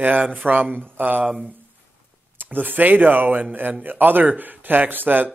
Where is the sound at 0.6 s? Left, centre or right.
Right.